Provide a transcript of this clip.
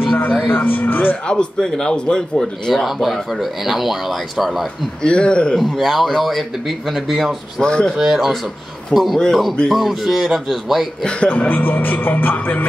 Yeah, I was thinking, I was waiting for it to drop. Yeah, I'm waiting for the, and I want to like start like, yeah. I don't know if the beat finna be on some slow shit, on some boom, boom, boom shit. I'm just waiting. We gon' keep on popping.